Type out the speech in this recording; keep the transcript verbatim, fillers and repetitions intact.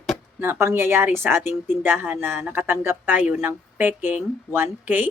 Na pangyayari sa ating tindahan na nakatanggap tayo ng pekeng one K.